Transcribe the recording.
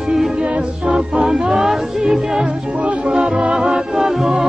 Σαν φαντάστηκες πως παρακαλώ.